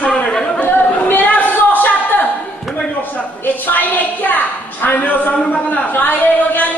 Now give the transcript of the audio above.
Men ham sizni o'xshatdim. Nimaga o'xshatding? Choynakka. Chaynak olsam nima qiladi? Choynak olgan.